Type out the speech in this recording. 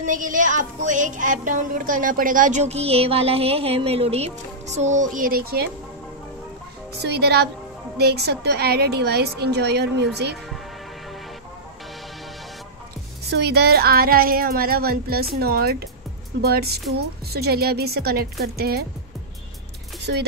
करने के लिए आपको एक ऐप डाउनलोड करना पड़ेगा जो कि ये वाला है मेलोडी। सो ये देखिए, सो इधर आप देख सकते हो add a device, enjoy your music. So इधर आ रहा है हमारा OnePlus Nord Buds 2। सो चलिए अभी इसे कनेक्ट करते हैं। सो इधर।